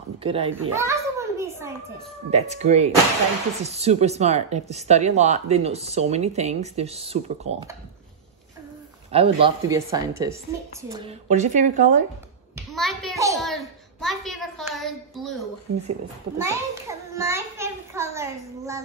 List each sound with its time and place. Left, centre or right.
0.2 s a child's voice: centre
9.1 s speech: centre
12.5 s a sound: centre
16.3 s a child's voice: centre